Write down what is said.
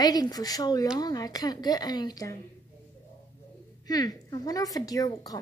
Waiting for so long, I can't get anything. I wonder if a deer will come.